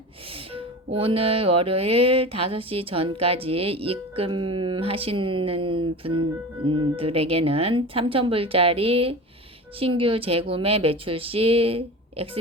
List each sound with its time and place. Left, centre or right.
0.9 s speech: right